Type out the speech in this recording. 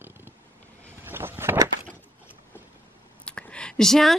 J'ai un